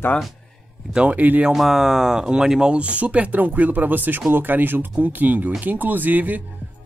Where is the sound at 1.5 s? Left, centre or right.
Centre.